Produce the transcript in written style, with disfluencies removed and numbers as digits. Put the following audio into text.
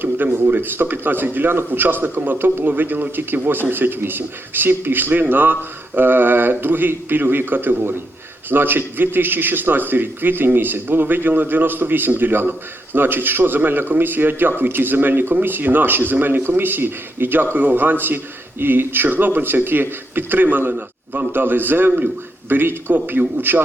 Будемо говорити, 115 ділянок учасникам АТО було виділено тільки 88. Всі пішли на другі пільгові категорії. Значить, 2016 рік, квітень місяць, було виділено 98 ділянок. Значить, що земельна комісія, я дякую тій земельній комісії, нашій земельній комісії, і дякую афганці і чорнобильці, які підтримали нас. Вам дали землю, беріть копію учасників.